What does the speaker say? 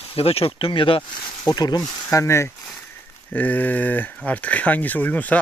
Ya da çöktüm ya da oturdum. Her ne artık hangisi uygunsa.